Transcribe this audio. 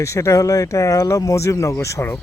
সেটা হলো, এটা হলো মুজিবনগর সড়ক।